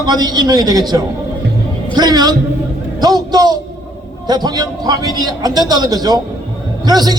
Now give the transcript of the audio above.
장관이 임명이 되겠죠. 그러면 더욱더 대통령 파면이 안 된다는 거죠. 그래서.